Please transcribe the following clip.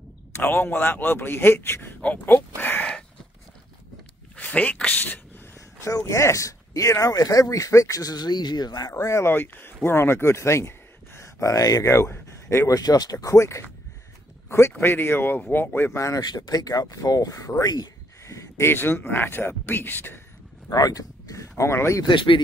Along with that lovely hitch. Oh, oh. Fixed. So yes, you know, if every fix is as easy as that Raylite, we're on a good thing. But there you go. It was just a quick, quick video of what we've managed to pick up for free. Isn't that a beast? Right, I'm going to leave this video.